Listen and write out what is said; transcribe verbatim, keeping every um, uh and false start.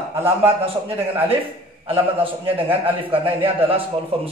Alamat nasabnya dengan alif, alamat nasabnya dengan alif karena ini adalah asmaul khamsah.